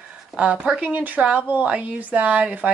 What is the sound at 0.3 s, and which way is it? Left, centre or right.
Speech, centre.